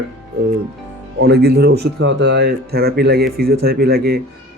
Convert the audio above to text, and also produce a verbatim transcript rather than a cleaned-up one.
অনেক দিন ধরে ওষুধ খাওয়াতে হয়, থেরাপি লাগে, ফিজিওথেরাপি লাগে।